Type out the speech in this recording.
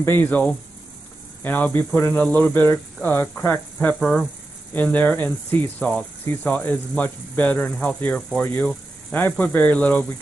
Basil, and I'll be putting a little bit of cracked pepper in there and sea salt. Sea salt is much better and healthier for you. And I put very little.